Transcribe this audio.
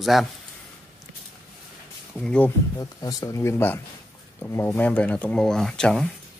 Gian khung nhôm, nước sơn nguyên bản, tông màu em về là tông màu trắng.